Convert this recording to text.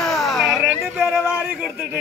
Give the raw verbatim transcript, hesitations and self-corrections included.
நான் ரெண்டு பேரும் வாரி கொடுத்துட்டு.